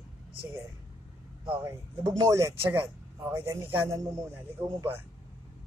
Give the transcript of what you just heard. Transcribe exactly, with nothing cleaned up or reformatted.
Sige. Okay. Lubog mo ulit, sagad. Okay, then ikanan mo muna. Ligo mo ba?